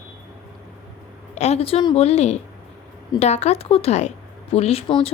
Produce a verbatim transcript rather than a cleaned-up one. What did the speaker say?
একজন বললে, ডাকাত কোথায়? পুলিশ পৌঁছ।